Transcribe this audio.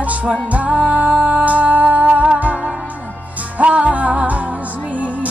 Naz.